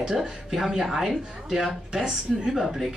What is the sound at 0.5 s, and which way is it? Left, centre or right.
A woman's voice, centre.